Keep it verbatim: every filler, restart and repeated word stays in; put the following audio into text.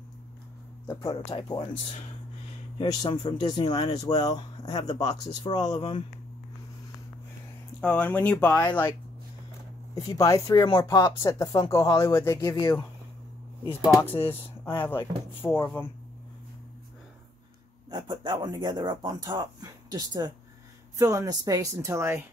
The prototype ones. Here's some from Disneyland as well. I have the boxes for all of them. Oh, and when you buy, like, if you buy three or more pops at the Funko Hollywood, they give you these boxes. I have like four of them. I put that one together up on top just to fill in the space until I